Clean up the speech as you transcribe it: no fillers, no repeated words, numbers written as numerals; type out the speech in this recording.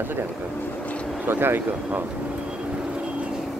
是两个，少掉一个啊。